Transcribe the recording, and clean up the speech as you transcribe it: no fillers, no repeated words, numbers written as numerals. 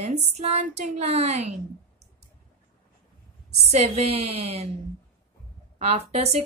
Then slanting line. 7. After 6.